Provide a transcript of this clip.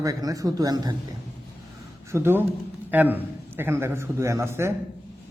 এখানে শুধু এন থাকবে, শুধু এন। এখানে দেখো শুধু এন আছে।